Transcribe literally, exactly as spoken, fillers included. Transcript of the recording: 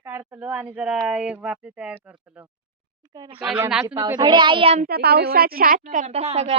काढतलो आणि जरा एक बापली तयार करतलो. आई आमची पावसाळ्यात अरे आई आमचा पावसात शात करता सगळा.